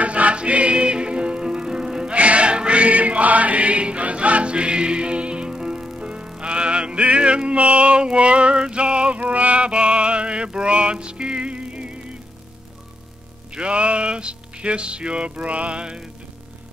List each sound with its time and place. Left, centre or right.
0.0 s music: right; by 2.1 s centre
2.1 s choir: right
13.5 s music: right